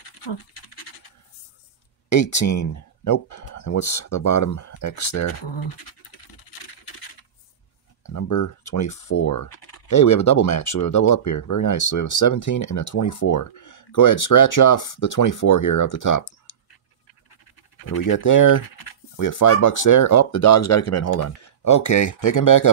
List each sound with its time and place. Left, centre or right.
0.3 s scratch: left
2.0 s speech: left
6.6 s scratch: left
8.0 s speech: left
17.3 s pant: left
18.1 s speech: left